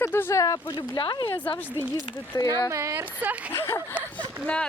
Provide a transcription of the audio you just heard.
Дуже полюбляє завжди їздити На мерсах. На